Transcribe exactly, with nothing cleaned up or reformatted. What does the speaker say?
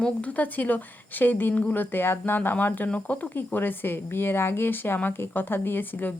মুগ্ধতা ছিল সেই দিনগুলোতে। আদনান আমার জন্য কত কী করেছে। বিয়ের আগে সে আমাকে কথা দিয়েছিল।